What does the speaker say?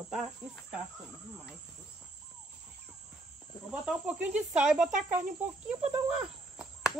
Tá escasso aí demais. Vou botar um pouquinho de sal e botar a carne um pouquinho pra dar uma.